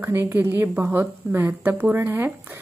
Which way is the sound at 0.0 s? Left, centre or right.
Right.